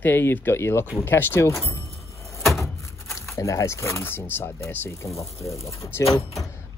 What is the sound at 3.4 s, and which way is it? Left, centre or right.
A man's voice, left.